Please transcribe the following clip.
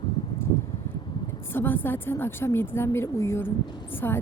Sabah zaten akşam 7'den beri uyuyorum. Saat